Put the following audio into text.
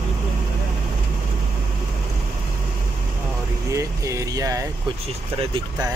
और ये एरिया है कुछ इस तरह दिखता है।